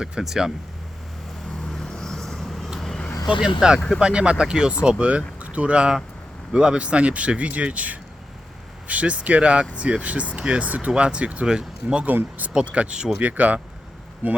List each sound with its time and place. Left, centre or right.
0.0 s speech: centre
1.6 s vehicle: centre
3.2 s speech: centre
6.7 s speech: right
11.4 s speech: centre
12.0 s speech: right
12.7 s speech: right